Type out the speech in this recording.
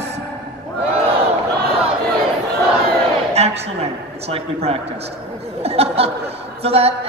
Excellent. It's like we practiced. So that